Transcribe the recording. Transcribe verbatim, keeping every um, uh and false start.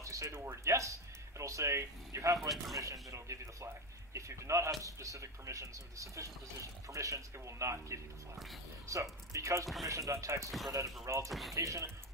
You say the word yes, it'll say you have write permissions, and it'll give you the flag. If you do not have specific permissions or the sufficient position permissions, it will not give you the flag. So because permission dot text is read out of a relative location,